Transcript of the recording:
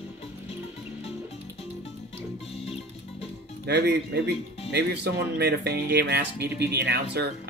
Maybe if someone made a fan game and asked me to be the announcer,